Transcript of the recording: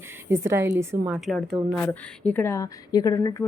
ఇజ్రాయేలీస్ మాట్లాడుతూ ఉన్నారు. ఇక్కడ ఉన్నటువంటి.